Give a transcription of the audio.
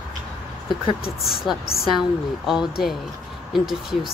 The cryptid slept soundly all day in diffuse.